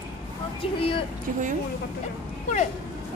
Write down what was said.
秋冬。秋冬。これ。